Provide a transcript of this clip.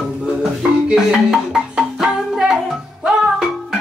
Ande.